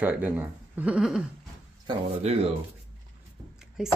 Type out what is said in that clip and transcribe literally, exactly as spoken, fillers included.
Track, didn't I? That's kind of what I do, though. He's